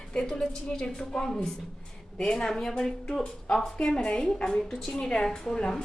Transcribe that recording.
তেঁতুলের চিনিটা একটু কম হয়েছে, দেন আমি আবার একটু অফ ক্যামেরায় আমি একটু চিনিটা অ্যাড করলাম।